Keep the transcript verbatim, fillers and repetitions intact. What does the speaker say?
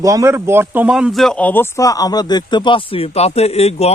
গমের বর্তমান যে অবস্থা আমরা দেখতে পাচ্ছি, তাতে এই গম।